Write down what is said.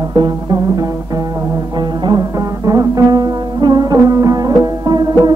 (no speech)